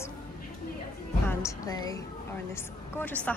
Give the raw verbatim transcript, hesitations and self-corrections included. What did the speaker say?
And they are in this gorgeous